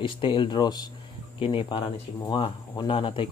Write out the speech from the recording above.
STL draws kini para ni si Moha. Una natay.